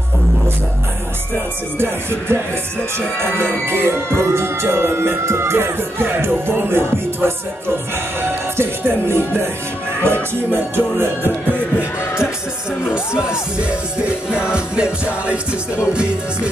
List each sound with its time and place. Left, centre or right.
1.3 s music: right
3.6 s music: right
11.5 s music: left
12.9 s music: centre